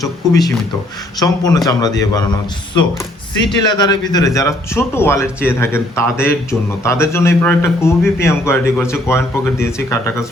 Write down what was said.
খুবই সীমিত, সম্পূর্ণ চামড়া দিয়ে বানানো। সো সিটি লেদারের ভিতরে যারা ছোট ওয়ালেট চেয়ে থাকেন তাদের জন্য এই প্রোডাক্টটা খুবই প্রিমিয়াম কোয়ালিটি করছে। কয়েন পকেট দিয়েছে, কাটা কাজ।